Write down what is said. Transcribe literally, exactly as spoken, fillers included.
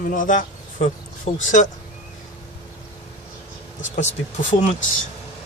Something like that for a full set. That's supposed to be performance.